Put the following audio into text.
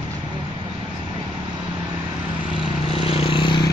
(no speech)